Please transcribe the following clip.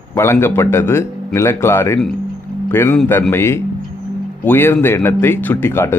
வழங்கப்பட்டது நிலக்கலாரின் பெருந்தன்மையை, உயர்ந்த எண்ணத்தை சுட்டிக்காட்டுகிறது.